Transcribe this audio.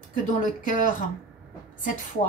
Que dans le cœur, cette fois.